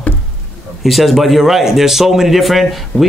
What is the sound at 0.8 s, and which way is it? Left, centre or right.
A man's voice, centre.